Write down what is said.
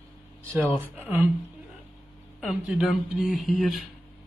Zelf Humpty Dumpty hier.